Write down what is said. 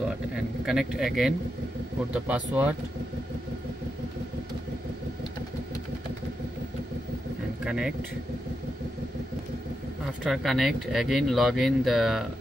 And connect again, put the password and connect. After connect, again log in the